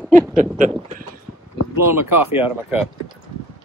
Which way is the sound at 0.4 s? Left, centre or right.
Right.